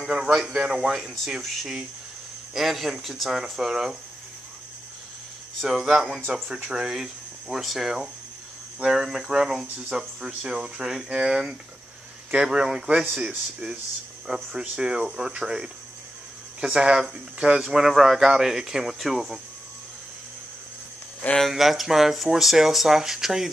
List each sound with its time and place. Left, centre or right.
0.0 s speech: centre
5.6 s speech: centre
14.2 s speech: centre
21.4 s speech: centre